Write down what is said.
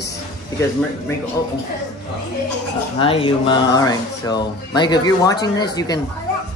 Because Miko, oh. Hi, Yuma. All right, so Mike, if you're watching this, you can.